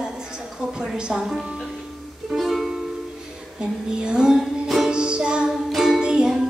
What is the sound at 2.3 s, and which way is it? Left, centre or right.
Music, centre.